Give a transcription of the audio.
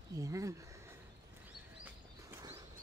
Ayan.